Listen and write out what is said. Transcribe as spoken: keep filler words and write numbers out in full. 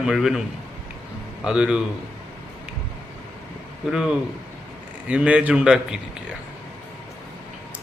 മുഴുവനും അതൊരു ഒരു ഇമേജ് ഉണ്ടാക്കിയിരിക്കുകയാണ്.